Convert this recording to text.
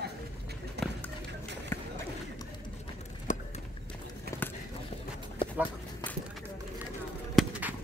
Belakang.